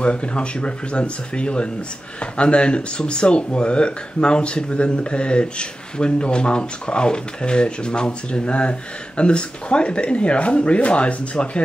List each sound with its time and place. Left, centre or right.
0.0 s speech: left